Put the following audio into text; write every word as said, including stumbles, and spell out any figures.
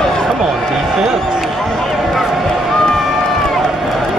Come on, defense.